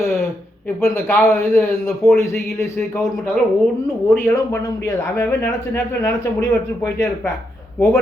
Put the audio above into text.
இப்போ இந்த police கீலீஸு government அதெல்லாம் ஒன்றும் ஒரு இளவும் பண்ண முடியாது. அவன் அவன் நினச்ச நேரத்தில் நினச்ச முடிவு எடுத்துகிட்டு போயிட்டே இருப்பேன். ஒவ்வொரு.